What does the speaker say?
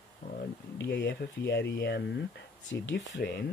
DIFFERENC, different.